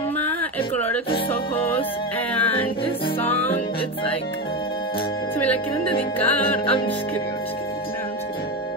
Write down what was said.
El color de tus ojos, and this song, it's like, si me la quieren dedicar, I'm just kidding, I'm just kidding. No, I'm just kidding.